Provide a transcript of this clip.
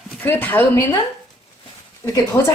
그 다음에는 이렇게 더